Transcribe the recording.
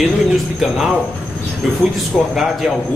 E no início do canal, eu fui discordar de alguns.